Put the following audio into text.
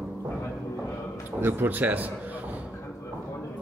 The process.